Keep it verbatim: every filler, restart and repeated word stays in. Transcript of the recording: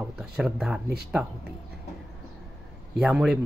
होता, श्रद्धा, निष्ठा होती. यामुळे.